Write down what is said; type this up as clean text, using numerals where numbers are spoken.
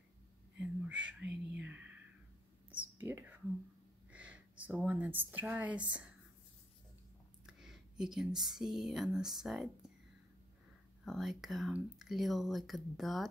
And more shinier. It's beautiful. So when it dries, you can see on the side like a little like a dot.